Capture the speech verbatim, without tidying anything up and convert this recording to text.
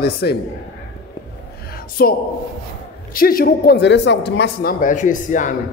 The same. So chii chiri kukonzeresa kuti mass number yacho isiyane?